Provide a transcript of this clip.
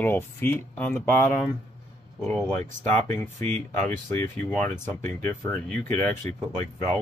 Little feet on the bottom, little like stopping feet. Obviously, if you wanted something different, you could actually put like